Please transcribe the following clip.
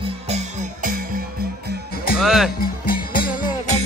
Ơi.